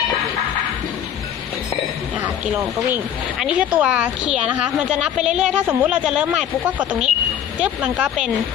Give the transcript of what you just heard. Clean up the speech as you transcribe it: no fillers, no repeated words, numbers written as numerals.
นะคะกิโลก็วิ่ง อันนี้คือตัวเคลียร์นะคะ มันจะนับไปเรื่อยๆ ถ้าสมมุติเราจะเริ่มใหม่ปุ๊บก็กดตรงนี้จึ๊บมันก็เป็น